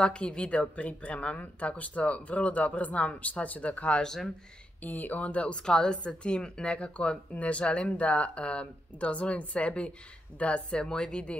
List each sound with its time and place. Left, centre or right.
0.0 s speech: centre
4.0 s speech: centre
4.8 s speech: left
5.7 s speech: centre